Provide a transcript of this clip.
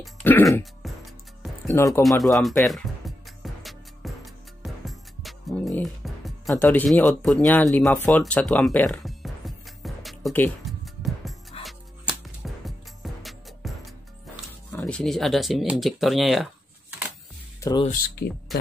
0,2 ampere. Atau di sini outputnya 5 volt 1 ampere. Oke. Nah, di sini ada SIM injektornya ya. Terus kita